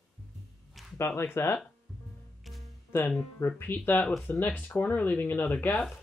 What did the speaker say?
About like that. Then repeat that with the next corner, leaving another gap.